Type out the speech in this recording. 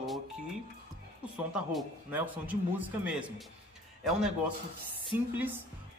Que o som tá rouco, né? O som de música mesmo. É um negócio simples,